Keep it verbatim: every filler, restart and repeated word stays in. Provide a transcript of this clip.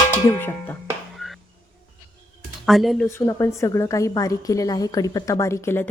घेऊ शकता. आलं लसूण आपण सगळं काही बारीक केलेलं आहे, कढीपत्ता बारीक केला आहे.